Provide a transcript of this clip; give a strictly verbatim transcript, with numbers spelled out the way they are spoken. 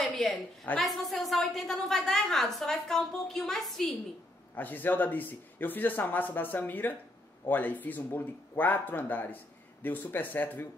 mililitros. A... Mas se você usar oitenta não vai dar errado, só vai ficar um pouquinho mais firme. A Giselda disse, eu fiz essa massa da Samira, olha, e fiz um bolo de quatro andares. Deu super certo, viu?